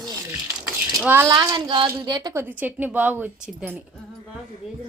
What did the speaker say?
వాళ్ళలాగని కాదు, ఇదైతే కొద్దిగా చట్నీ బాగా వచ్చిద్దని. బాగుంది.